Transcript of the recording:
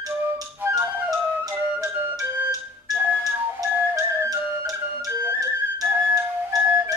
(no speech)